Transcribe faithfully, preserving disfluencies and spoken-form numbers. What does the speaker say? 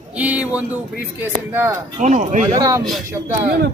ಈ ಒಂದು brief ಕೇಸಿಂದ alarm ಶಬ್ದ.